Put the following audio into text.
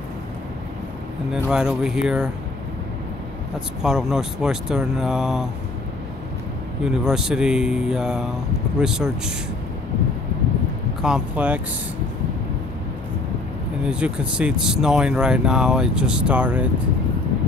And then right over here, that's part of Northwestern University Research Complex. And as you can see, it's snowing right now. It just started.